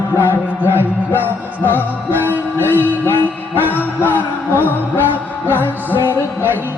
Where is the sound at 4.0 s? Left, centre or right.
Left.